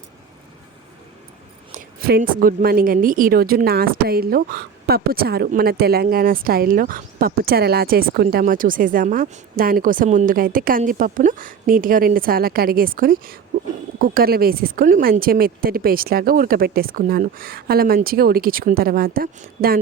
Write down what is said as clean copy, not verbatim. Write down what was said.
Friends, good morning అండి. ఈరోజు నా స్టైల్లో పప్పుచారు, మన తెలంగాణ స్టైల్లో పప్పుచారు ఎలా చేసుకుంటామో చూసేద్దామా. దానికోసం ముందుగా అయితే కందిపప్పును నీట్గా 2 సార్లు కడిగేసుకొని కుక్కర్లో వేసేసుకొని మంచిగా మెత్తటి పేస్ట్ లాగా ఉడకబెట్టేసుకున్నాను. అలా మంచిగా ఉడికించుకున్న తర్వాత.